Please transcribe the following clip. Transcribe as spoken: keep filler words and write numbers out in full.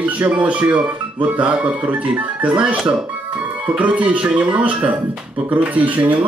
Еще можешь ее вот так вот крутить. Ты знаешь что? Покрути еще немножко, покрути еще немножко.